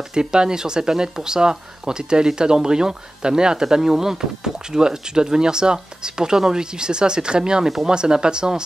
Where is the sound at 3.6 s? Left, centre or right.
Centre.